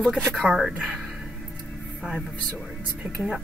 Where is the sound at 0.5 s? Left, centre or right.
Centre.